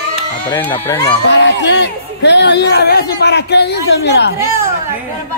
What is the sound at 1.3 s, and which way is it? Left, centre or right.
Speech, left.